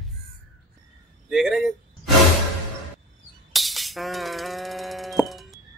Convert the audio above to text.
देख रहे हैं।